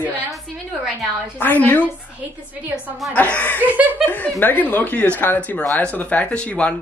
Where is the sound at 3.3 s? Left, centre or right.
Left.